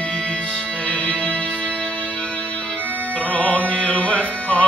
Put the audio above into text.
Saints, Bron.